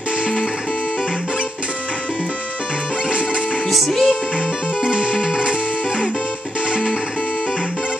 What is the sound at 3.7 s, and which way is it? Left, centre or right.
Music, centre.